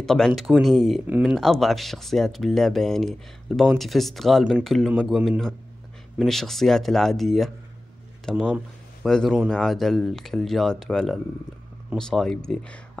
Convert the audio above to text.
طبعا تكون هي من أضعف الشخصيات باللعبة، يعني ال Bounty Fest غالبا كلهم أقوى منها من الشخصيات العادية. تمام، واعذرونا عاد على الكلجات وعلى المصايب ذي.